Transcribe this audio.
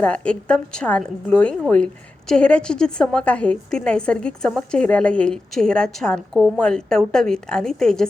एकदम छान ग्लोईंग होईल. चेहऱ्याची जी चमक आहे ती नैसर्गिक चमक चेहऱ्याला येईल. चेहरा छान कोमल, टवटवीत आणि तेजस्वी.